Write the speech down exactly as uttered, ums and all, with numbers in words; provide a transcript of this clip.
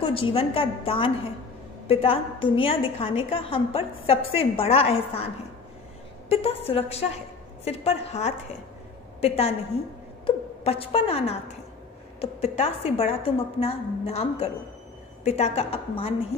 को जीवन का दान है। पिता दुनिया दिखाने का हम पर सबसे बड़ा एहसान है। पिता सुरक्षा है, सिर पर हाथ है। पिता नहीं तो बचपन अनाथ है। तो पिता से बड़ा तुम अपना नाम करो। पिता का अपमान नहीं।